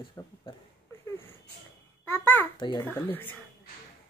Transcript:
इसका पेपर। पापा तैयारी कर ली?